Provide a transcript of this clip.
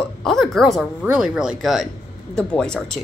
All the girls are really, really good. The boys are too.